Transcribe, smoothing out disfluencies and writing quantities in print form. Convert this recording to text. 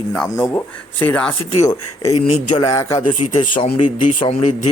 নাম নেব, সেই রাশিটিও এই নির্জলা একাদশীতে সমৃদ্ধি।